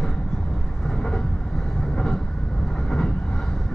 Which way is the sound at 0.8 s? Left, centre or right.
Centre.